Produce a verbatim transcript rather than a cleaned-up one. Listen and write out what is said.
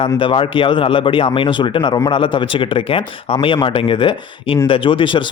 அந்த வாழ்க்கையாவது நல்லபடியாக அமையணும்னு சொல்லிட்டு நான் ரொம்ப நாளாக தவிச்சுக்கிட்டு இருக்கேன், அமைய மாட்டேங்குது. இந்த ஜோதிஷர்.